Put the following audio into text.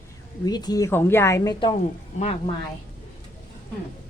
วิธีของยายไม่ต้องมากมาย